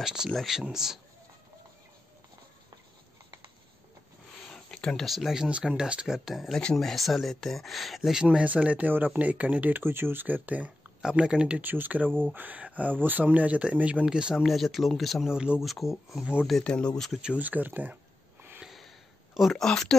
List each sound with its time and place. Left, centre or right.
0.0 s speech: centre
4.5 s a sound: centre
5.0 s speech: centre
6.5 s speech: centre; by 10.7 s right
11.0 s speech: centre
11.6 s speech: right; by 14.4 s centre
14.4 s speech: centre
15.3 s speech: centre
15.6 s speech: centre
16.6 s speech: centre
17.1 s speech: centre
17.4 s speech: right
18.6 s a sound: centre
19.4 s speech: centre